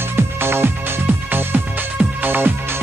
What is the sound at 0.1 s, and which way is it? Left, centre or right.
Music, right.